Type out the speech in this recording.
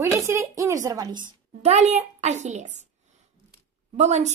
Вылетели и не взорвались. Далее Ахиллес.